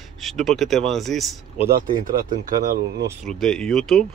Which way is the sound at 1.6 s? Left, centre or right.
Right.